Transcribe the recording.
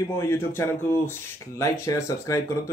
ମୋ ୟୁଟ୍ୟୁବ୍ ଚ୍ୟାନେଲକୁ like, share, subscribe କରନ୍ତୁ।